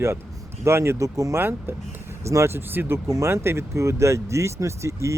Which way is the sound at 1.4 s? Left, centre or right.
Right.